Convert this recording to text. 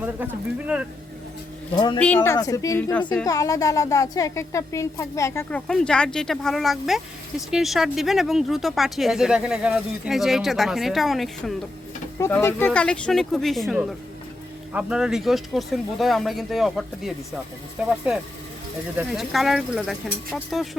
আমাদের কাছে বিভিন্ন ধরনের প্রিন্ট আছে, প্রিন্টগুলো কিন্তু আলাদা আলাদা আছে, এক একটা প্রিন্ট থাকবে এক এক রকম। যার যেটা ভালো লাগবে স্ক্রিনশট দিবেন এবং দ্রুত পাঠিয়ে দিবেন। এই যে দেখেন এখানে দুই তিন এই যে এটা দেখেন, এটা অনেক সুন্দর। প্রত্যেকটা কালেকশনই খুবই সুন্দর। আপনারা রিকোয়েস্ট করছেন বোধহয় আমরা কিন্তু এই অফারটা দিয়ে দিছি আপনি, বুঝতে পারছেন? এই যে দেখেন কালারগুলো দেখেন কত।